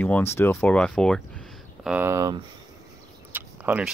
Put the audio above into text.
One still 4x4. 100.